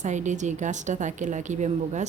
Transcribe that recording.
সাইডে যে গাছটা থাকে লাকি ব্যাম্বো গাছ।